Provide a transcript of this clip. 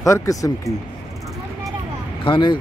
हर किस्म की खाने।